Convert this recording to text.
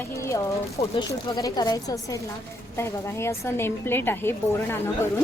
काही फोटोशूट वगैरे करायचं असेल ना, तर हे बघा, हे असं नेमप्लेट आहे बोरनाणं करून.